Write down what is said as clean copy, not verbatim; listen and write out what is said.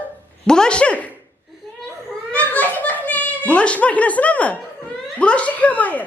Bulaşık. Bulaşık makinesi. Bulaşık makinesine mi? Bulaşık yıkamayı.